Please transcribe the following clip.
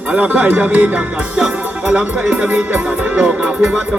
กำลังใช้จะมีจำกัด กำลังใช้จะมีจำกัด โลกาภิวัตน์